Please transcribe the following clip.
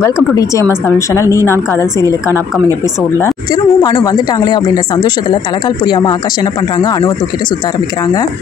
Welcome to DJMS Tamil channel. நீ நான் காதல் சீரியலுக்கான அப்கமிங் எபிசோடில் திரும்பவும் அனு வந்துட்டாங்களே அப்படின்ற சந்தோஷத்தில் தலைக்கால் புரியாமல் ஆகாஷ் என்ன பண்ணுறாங்க, அணுவை தூக்கிட்டு சுத்த ஆரம்பிக்கிறாங்க.